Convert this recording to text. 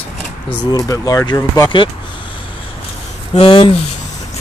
This is a little bit larger of a bucket.